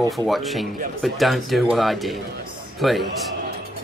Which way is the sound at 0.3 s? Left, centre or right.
Centre.